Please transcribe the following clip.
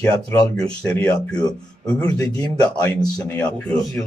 Tiyatral gösteri yapıyor. Öbür dediğim de aynısını yapıyor. 30 yıl.